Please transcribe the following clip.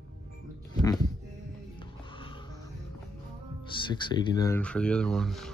$689 for the other one.